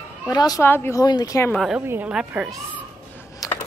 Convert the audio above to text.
What else will I be holding the camera? It'll be in my purse.